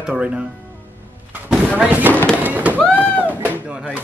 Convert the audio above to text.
Right now. Right here. Woo! How you doing? How you